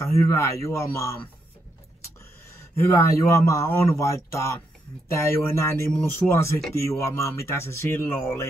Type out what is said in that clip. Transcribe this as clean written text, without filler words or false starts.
Hyvää juomaa. Hyvää juomaa on, vaikka tää ei ole enää niin mun suosikkijuomaa, mitä se silloin oli.